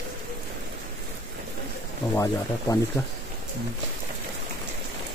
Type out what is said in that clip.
आवाज आ रहा है पानी का।